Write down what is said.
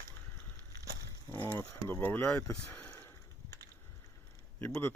От, добавляйтесь. І будете.